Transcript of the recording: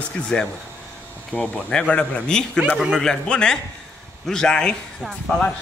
Quiser, mano. Aqui o meu boné, guarda pra mim, porque não dá pra mergulhar de boné. No já, hein? Tá. Vou falar.